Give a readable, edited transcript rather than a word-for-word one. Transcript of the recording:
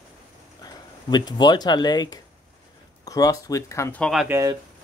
With Volta Lake crossed with Cantora Gelb.